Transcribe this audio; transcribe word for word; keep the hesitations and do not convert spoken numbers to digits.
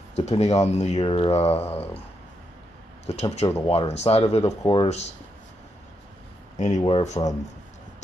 Depending on the, your, uh, the temperature of the water inside of it, of course, anywhere from